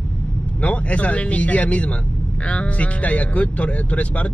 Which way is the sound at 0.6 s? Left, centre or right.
Left.